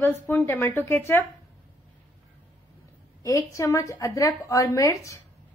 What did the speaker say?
Spoon tomato ketchup, 1 चम्मच अदरक और मिर्च।